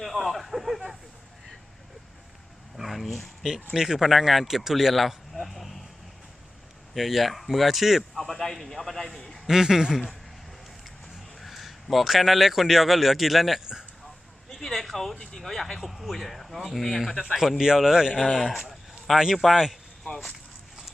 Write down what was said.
ออก ประมาณนี้นี่คือพนักงานเก็บทุเรียนเรา เยอะแยะมืออาชีพ เอาบันไดหนีเอาบันไดหนี บอกแค่นั้นเล็กคนเดียวก็เหลือกินแล้วเนี่ย นี่พี่เล็กเขาจริงๆเขาอยากให้ครบคู่เฉยๆครับจริงๆไม่งั้นเขาจะใส่ คนเดียวเลยไปหิ้วไป พอ